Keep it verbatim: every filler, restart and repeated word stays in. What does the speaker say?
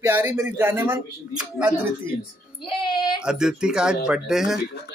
प्यारी मेरी जाने मन अद्रिति, अद्रिति का आज बर्थडे है।